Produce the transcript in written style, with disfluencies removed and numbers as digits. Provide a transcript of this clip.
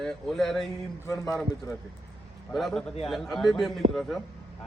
ઓલે અરે ઈ પણ મારો મિત્ર છે, બરાબર? એટલે અમે બે મિત્ર છે.